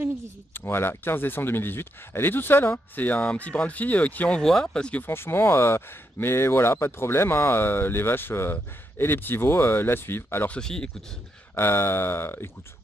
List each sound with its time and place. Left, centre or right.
0.5 s speech: left
4.4 s speech: centre
5.0 s speech: left
10.5 s speech: centre
11.5 s speech: left